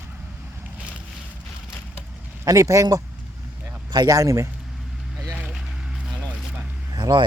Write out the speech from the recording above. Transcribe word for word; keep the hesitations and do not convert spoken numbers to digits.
อันนี้แพงบ่ ไหนครับ ไผ่ย่างนี่ไหม ไก่ย่างห้าร้อยกว่าบาท ห้าร้อย.